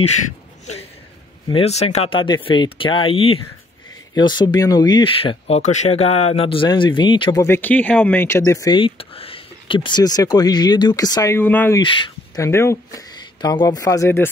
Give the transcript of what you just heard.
Lixa. Mesmo sem catar defeito, que aí eu subindo lixa, ó, que eu chegar na 220, eu vou ver que realmente é defeito, que precisa ser corrigido e o que saiu na lixa, entendeu? Então agora eu vou fazer.